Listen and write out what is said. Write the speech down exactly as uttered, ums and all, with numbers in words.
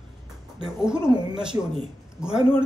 で、お風呂も同じように具合の悪い。